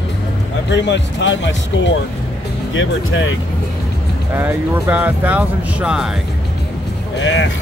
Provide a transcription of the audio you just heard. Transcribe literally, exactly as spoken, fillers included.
I pretty much tied my score, give or take. Uh, you were about a thousand shy. Yeah.